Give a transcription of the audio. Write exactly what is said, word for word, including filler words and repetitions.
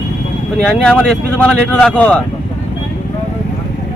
पण यांनी आम्हाला एस पीचं मला लेटर दाखवा.